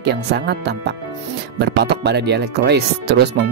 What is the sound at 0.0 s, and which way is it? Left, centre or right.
Speech, right.